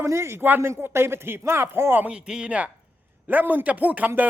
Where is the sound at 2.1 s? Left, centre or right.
Centre.